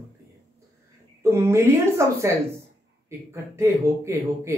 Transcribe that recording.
होती है। तो millions of sales इकट्ठे होके होके।